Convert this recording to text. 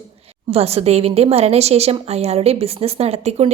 വസുദേവിന്റെ മരണശേഷം അയാളുടെ ബിസിനസ് നടത്തിക്കൊണ്ട്.